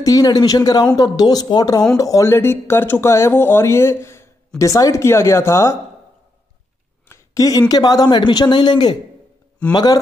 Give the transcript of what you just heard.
3 admission के round और 2 spot round already कर चुका है वो, और ये डिसाइड किया गया था कि इनके बाद हम एडमिशन नहीं लेंगे। मगर।